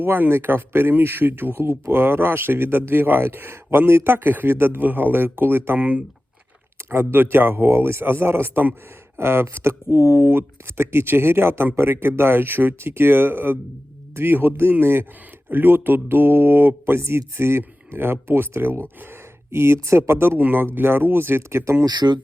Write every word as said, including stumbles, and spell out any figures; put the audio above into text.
Бомбардувальників переміщують вглуб е, Раші, відодвигають. Вони і так їх відодвигали, коли там а, дотягувались, а зараз там е, в таку, в такі чигиря там перекидають, що тільки е, дві години льоту до позиції е, пострілу. І це подарунок для розвідки, тому що.